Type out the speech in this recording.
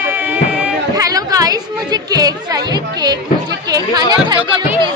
Hello guys, मुझे cake चाहिए, cake, मुझे केक खाना है। 30 रुपीज।